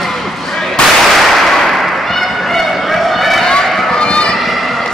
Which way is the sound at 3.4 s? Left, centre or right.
Centre.